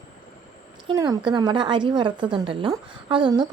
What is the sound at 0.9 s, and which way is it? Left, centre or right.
A woman's voice, centre.